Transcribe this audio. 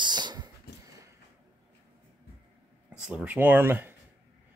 Sliver Swarm.